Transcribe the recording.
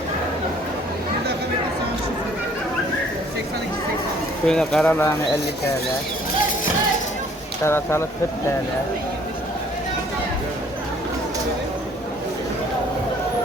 Şöyle karalahana 50 TL. Salatalık 40 TL.